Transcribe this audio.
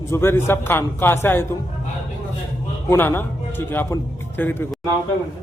जुबेर इसाब खान, कहाँ से आए तुम? पुणा ना? ठीक आहे, आपण थेरपी करू. नाव काय म्हणजे?